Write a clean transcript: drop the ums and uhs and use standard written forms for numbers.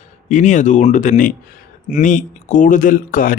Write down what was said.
ഇനി അതുകൊണ്ട് തന്നെ നീ കൂടുതൽ.